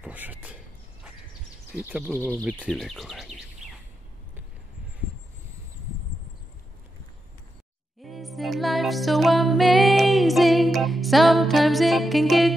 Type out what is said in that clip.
Poszedł. I to byłoby tyle, kochani. Isn't life so amazing? Sometimes it can get